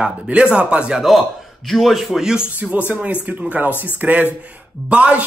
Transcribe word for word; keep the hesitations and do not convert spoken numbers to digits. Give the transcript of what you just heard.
Beleza, rapaziada? Ó, de hoje foi isso. Se você não é inscrito no canal, se inscreve. Baixa